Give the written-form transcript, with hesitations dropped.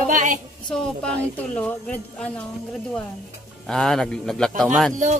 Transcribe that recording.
Babae. So, pang tulo, grade, ano, grade 1. Ah, naglaktaw man. Pangatlo,